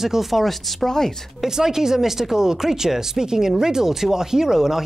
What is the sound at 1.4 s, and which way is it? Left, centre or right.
Speech, centre.